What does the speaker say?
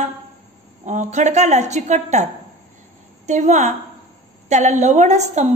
खडकाला चिकटतात तेव्हा त्याला लवणस्तंभ.